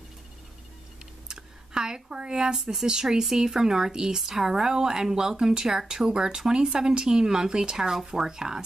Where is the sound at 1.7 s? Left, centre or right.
Centre.